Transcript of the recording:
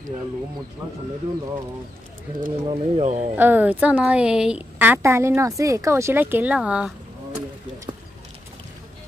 Cho nó á ta lên nó sẽ có chỉ lấy cái lọ.